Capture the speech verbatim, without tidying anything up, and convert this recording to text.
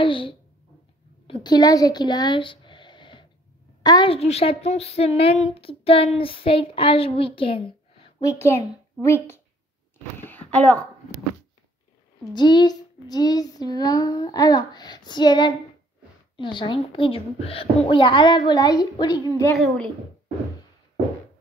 De quel âge à quel âge? Âge du chaton, semaine, kitten, sept, âge, week-end. Week-end, week. Alors, dix, dix, vingt. Alors, si elle a... Non, j'ai rien compris du coup. Bon, il y a à la volaille, aux légumes verts et au lait.